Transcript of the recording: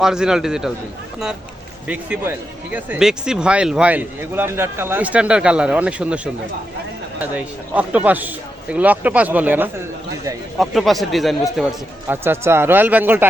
Original digital print. আপনার বেক্সি boil, ঠিক আছে? বেক্সি ভয়েল ভয়েল। এগুলো আপনার colour, standard colour, অনেক সুন্দর সুন্দর। অক্টোপাস, এগুলো অক্টোপাস বলে না? ডিজাইন। অক্টোপাসের ডিজাইন, বুঝতে পারছি। আচ্ছা আচ্ছা, রয়্যাল বেঙ্গল।